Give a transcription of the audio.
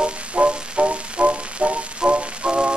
(no speech)